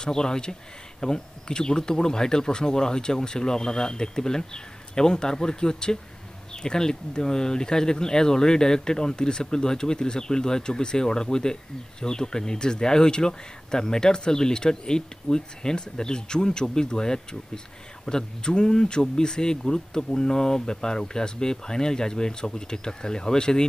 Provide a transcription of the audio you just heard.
করা হয়েছে এবং কিছু গুরুত্বপূর্ণ ভাইটাল প্রশ্ন করা হয়েছে এবং সেগুলো আপনারা দেখতে পেলেন। এবং তারপরে কি হচ্ছে, এখানে লেখা আছে দেখুন, as already directed on 30 April 2024, 30 April 2024-এ order কপিতে যেহেতু একটা নির্দেশ দেওয়া হয়েছিল, the matter shall be listed 8 weeks hence, that is June 24, 2024। অর্থাৎ জুন 24-এ গুরুত্বপূর্ণ ব্যাপার উঠে আসবে, ফাইনাল জাজমেন্ট সব কিছু ঠিকঠাক থাকলে হবে সেদিন।